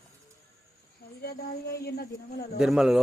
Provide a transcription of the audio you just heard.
శరీరధారి అయ్యున్న దినములలో. దినములలో.